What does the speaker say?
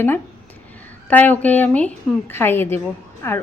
না, তাই ওকে আমি খাইয়ে দেব। আর।